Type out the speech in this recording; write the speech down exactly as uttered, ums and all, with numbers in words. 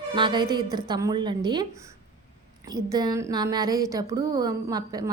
నాకైతే ఇద్దరు తమ్ముళ్ళండి. ఇద్దరు నా మ్యారేజ్ అప్పుడు మా.